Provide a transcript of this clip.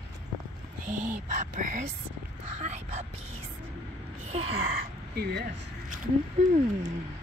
Hey, puppers. Hi, puppies. Yeah. Yes. Mm-hmm.